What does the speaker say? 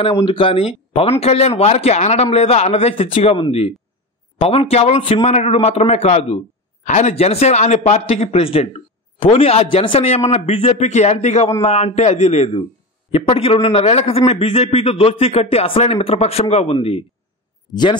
ఉంది. కానీ పవన్ కళ్యాణ్ వారికి అనడం లేదా అన్నదే చర్చగా ఉంది. పవన్ కేవలం సినిమా నటుడు మాత్రమే కాదు, ఆయన జనసేన అనే పార్టీకి ప్రెసిడెంట్. పోనీ ఆ జనసేన ఏమన్నా బీజేపీకి యాంటీగా ఉందా అంటే అది లేదు. ఇప్పటికి 2.5 ఏళ్ల క్రితమే బీజేపీతో దోస్తీ కట్టి అసలైన మిత్రపక్షంగా ఉంది.